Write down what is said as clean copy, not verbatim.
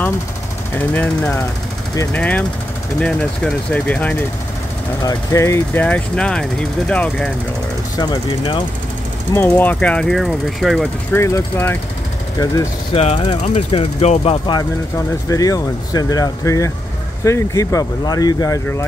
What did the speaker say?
And then Vietnam, and then it's going to say behind it K-9. He was a dog handler, as some of you know. I'm going to walk out here and we're going to show you what the street looks like, because this I'm just going to go about 5 minutes on this video and send it out to you so you can keep up with. A lot of you guys are like.